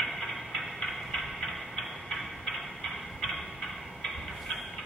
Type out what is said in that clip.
(no speech)